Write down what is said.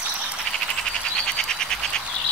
(no speech)